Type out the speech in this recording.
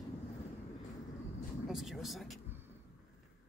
11,5 kg.